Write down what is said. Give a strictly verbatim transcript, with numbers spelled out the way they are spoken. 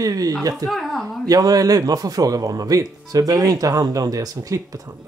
Jätte... Man får fråga vad man vill. Ja, men eller hur? Man får fråga vad man vill. Så det behöver ju inte handla om det som klippet handlar.